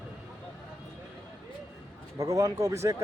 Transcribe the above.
भगवान को अभिषेक।